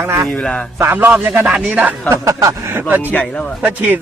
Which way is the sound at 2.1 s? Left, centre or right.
Right.